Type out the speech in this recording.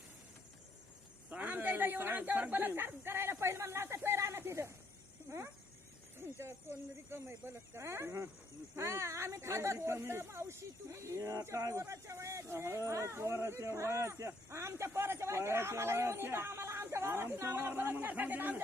आमच्या इथं येऊन आमच्यावर बलात्कार करायला पहिलवान लावतात होय रानात इथं. हं? तुमच्यावर कोण रिकाम आहे बलात्कार? हा, आम्ही खातो. मावशी तुम्ही या काय? पोराच्या वयाच्या. हा, पोराच्या वयाच्या. आमच्या पोराच्या वयाच्या आम्हाला येऊन इथं आम्हाला आमच्या वावरातून आम्हाला आमच्या वावरात आम्हाला खाऊ बलात्कार करतात. दे ना.